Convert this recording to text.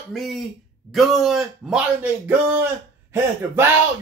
Me, gun, modern day gun, has devoured.